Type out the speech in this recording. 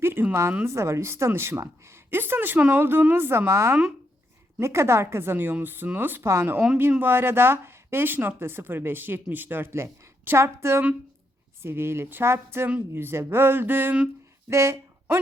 Bir ünvanınız da var, üst danışman. Üst danışman olduğunuz zaman ne kadar kazanıyormuşsunuz? Puanı 10.000 bu arada. 5.0574 ile çarptım. Seviyeyle çarptım. 100'e böldüm ve